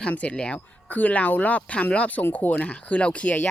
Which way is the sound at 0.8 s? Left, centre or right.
Left.